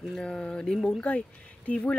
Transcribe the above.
đến 4 cây thì vui.